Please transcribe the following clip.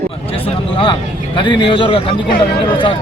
చేస్తున్నందున కదిరి నియోజకవర్గ కందికుంట వెంకటప్రసాద్.